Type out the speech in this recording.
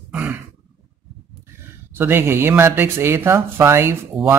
सो देखिए ये matrix A था 5 1।